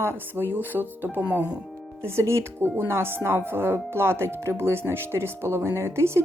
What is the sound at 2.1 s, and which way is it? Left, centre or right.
Speech, right.